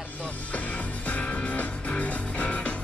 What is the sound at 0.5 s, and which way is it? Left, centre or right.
Music, left.